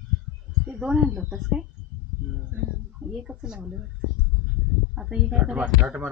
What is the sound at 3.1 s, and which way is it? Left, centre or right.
Speech, centre.